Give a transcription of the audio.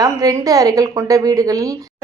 2 அறைகள் கொண்ட வீடுகளில்.